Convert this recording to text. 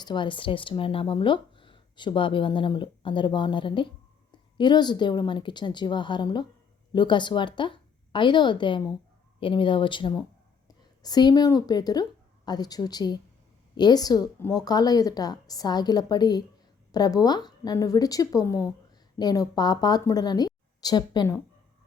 వారి శ్రేష్టమైన నామంలో శుభాభివందనములు. అందరూ బాగున్నారండి? ఈరోజు దేవుడు మనకిచ్చిన జీవాహారంలో లూకా సువార్త 5వ అధ్యాయము 8వ వచనము. సీమోను పేతురు అది చూచి యేసు మోకాళ్ళ ఎదుట సాగిలపడి, ప్రభువా, నన్ను విడిచిపోము, నేను పాపాత్ముడనని చెప్పెను.